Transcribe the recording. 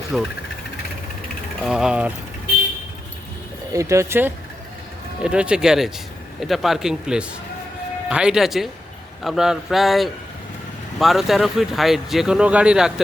Floor. আর এটা হচ্ছে garage, এটা parking place. Height আছে আপনার প্রায় 12-13 ফিট হাইট, যে কোনো গাড়ি রাখতে।